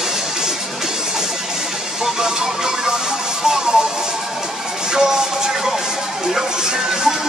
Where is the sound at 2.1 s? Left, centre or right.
Centre.